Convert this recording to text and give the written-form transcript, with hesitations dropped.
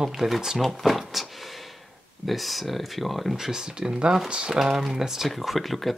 Hope that it's not that. This, if you are interested in that. Let's take a quick look at